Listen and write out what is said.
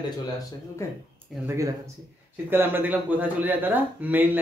চলে আসে। ওকে, এখান থেকে দেখাচ্ছি। শীতকালে আমরা দেখলাম কোথায় চলে যায় তারা, মেইন।